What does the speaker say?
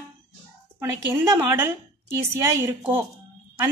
உனக்கு எந்த மாடல் ஈஸியாக இருக்கோ.